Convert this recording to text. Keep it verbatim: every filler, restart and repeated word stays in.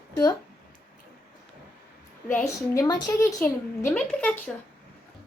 Ve şimdi maça geçelim, değil mi Pikachu?